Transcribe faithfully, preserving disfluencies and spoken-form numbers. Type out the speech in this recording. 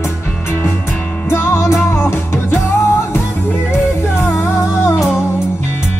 No, no, don't let me down.